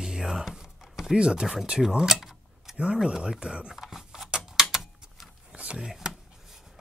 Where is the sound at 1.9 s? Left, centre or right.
Centre.